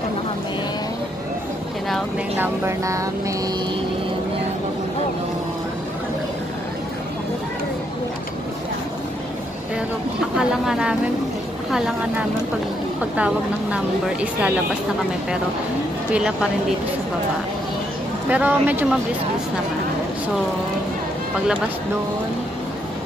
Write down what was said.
Na kami. Tinawag na yung number namin. Yan, papunta doon. Pero akala nga namin pagtawag ng number is lalabas na kami, pero pila pa rin dito sa baba. Pero medyo mabilis-bilis naman. So, paglabas doon,